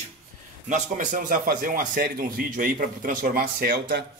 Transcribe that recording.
Nós começamos a fazer uma série de uns vídeos aí para transformar a Celta.